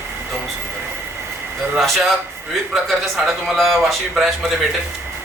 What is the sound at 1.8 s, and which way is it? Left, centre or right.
A man's voice, centre.